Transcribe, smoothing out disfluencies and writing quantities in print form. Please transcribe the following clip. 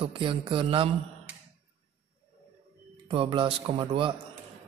Untuk yang keenam 12,2.